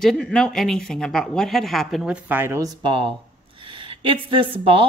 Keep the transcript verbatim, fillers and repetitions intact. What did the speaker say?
Didn't know anything about what had happened with Fido's ball. It's this ball.